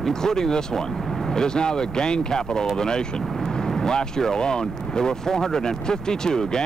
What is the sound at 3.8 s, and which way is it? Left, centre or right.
Speech, centre.